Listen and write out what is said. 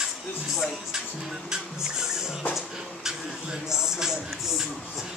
This is like, I'll come back and kill you.